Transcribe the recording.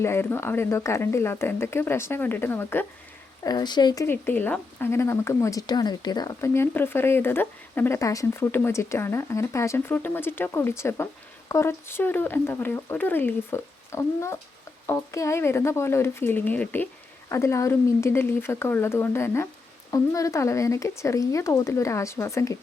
ഇല്ലായിരുന്നു. അവിടെ എന്തോ കറണ്ട് ഇല്ലാത്ത എന്തൊക്കെയോ പ്രശ്നം കൊണ്ടിട്ട് നമുക്ക് ഷേക്ക് കിട്ടിയില്ല. അങ്ങനെ നമുക്ക് മൊജിറ്റോ ആണ് കിട്ടിയത്. അപ്പം ഞാൻ പ്രിഫർ ചെയ്തത് നമ്മുടെ passion fruit mojito ആണ്. അങ്ങനെ passion fruit mojito കുടിച്ചപ്പം കുറച്ചൊരു എന്താ പറയുക, ഒരു റിലീഫ്, ഒന്ന് ഓക്കെ ആയി വരുന്ന പോലെ ഒരു ഫീലിംഗ് കിട്ടി. അതിൽ ആ ഒരു മിൻറ്റിന്റെ ലീഫൊക്കെ ഉള്ളത് കൊണ്ട് തന്നെ ഒന്നൊരു തലവേദനയ്ക്ക് ചെറിയ തോതിലൊരു ആശ്വാസം കിട്ടി.